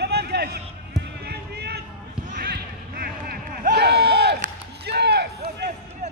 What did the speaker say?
Come on, guys! Yes! Yes!